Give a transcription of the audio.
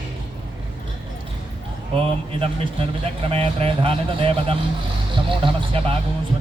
ఓం ఇదం విష్ణుర్విచక్రమే త్రేధానిత దేవదం సమూఢమస్య.